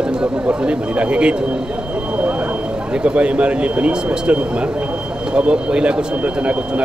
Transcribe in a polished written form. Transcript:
गर्नुपर्छ नै भनिराखेकै थियौँ। नेकपा एमाले पनि स्पष्ट रूपमा अब पहिलाको संरचनाको चुनाव।